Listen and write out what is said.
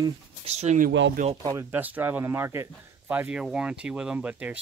Extremely well built, probably the best drive on the market. 5-year warranty with them, but they're